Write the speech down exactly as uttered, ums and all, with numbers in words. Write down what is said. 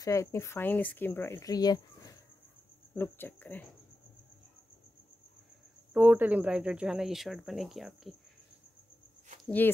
है, इतनी फ़ाइन इसकी एम्ब्रॉयडरी है। लुक चेक करें, टोटल एम्ब्रॉयडर्ड जो है ना ये शर्ट बनेगी आपकी। ये।